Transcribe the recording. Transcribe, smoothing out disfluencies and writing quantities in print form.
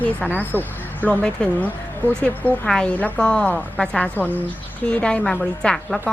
ที่สาธารณสุข รวมไปถึงกู้ชีพกู้ภัย แล้วก็ประชาชนที่ได้มาบริจาคแล้วก็